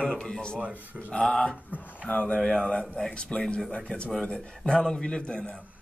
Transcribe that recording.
With my wife, who's Oh, there we are. That explains it. That gets away with it. And how long have you lived there now?